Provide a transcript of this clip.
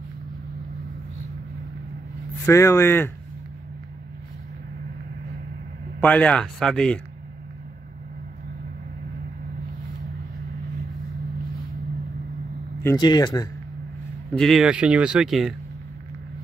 Целые поля, сады. Интересно. Деревья вообще невысокие.